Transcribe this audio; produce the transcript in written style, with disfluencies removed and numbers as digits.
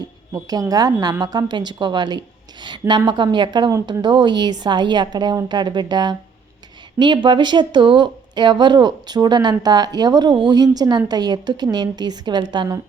ముఖ్యంగా నమ్మకం పెంచుకోవాలి. నమ్మకం ఎక్కడ ఉంటుందో ఈ సాయి అక్కడే ఉంటాడు బిడ్డ. నీ భవిష్యత్తు ఎవరు చూడనంత, ఎవరు ఊహించినంత ఎత్తుకి నేను తీసుకువెళ్తాను.